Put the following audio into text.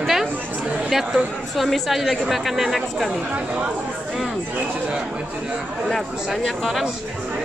Oke, lihat tuh suami saya lagi makan enak sekali. Lihat, banyak orang.